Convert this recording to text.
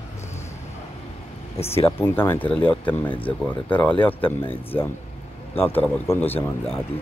Eh sì, l'appuntamento era alle 8:30, cuore, però alle 8:30, l'altra volta quando siamo andati,